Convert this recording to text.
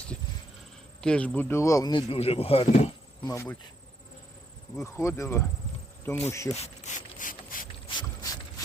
Теж будував не дуже гарно, мабуть, виходило, тому що.